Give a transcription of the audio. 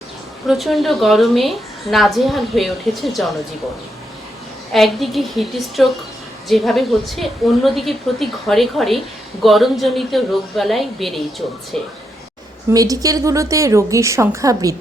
প্রচণ্ড গরমে নাজেহাল হয়ে উঠেছে জনজীবন। একদিকে হিটস্ট্রোক যেভাবে হচ্ছে, অন্যদিকে প্রতি ঘরে ঘরে গরমজনিত রোগবালাই বেড়েই চলছে। মেডিকেলগুলোতে রোগীর সংখ্যা বৃদ্ধি।